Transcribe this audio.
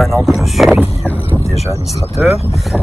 Un an que je suis déjà administrateur.